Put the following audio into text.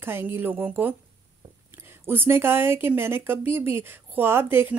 दिखाएंगी लोगों को। उसने कहा है कि मैंने कभी भी ख्वाब देखना।